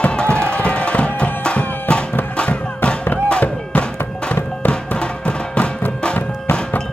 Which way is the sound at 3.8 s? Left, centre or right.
Left.